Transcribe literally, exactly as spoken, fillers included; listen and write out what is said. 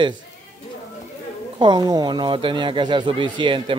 Con uno tenía que ser suficiente.